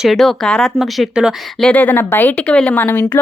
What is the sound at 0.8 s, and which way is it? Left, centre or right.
Speech, centre.